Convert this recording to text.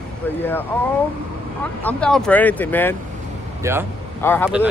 But yeah, I'm down for anything, man. Yeah? All right, how about this?